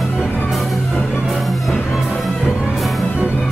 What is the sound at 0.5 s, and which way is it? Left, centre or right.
Music, centre.